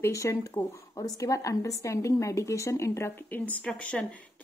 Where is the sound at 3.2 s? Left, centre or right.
Left.